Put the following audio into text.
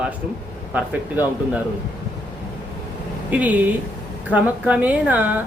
Washroom పర్ఫెక్ట్గా ఉంటుంది ఆ రోజు. ఇది క్రమక్రమేణా.